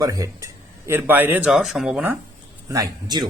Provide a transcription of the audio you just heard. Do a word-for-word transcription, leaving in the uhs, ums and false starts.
Head, এর বাইরে যাওয়ার সম্ভাবনা নাই, জিরো।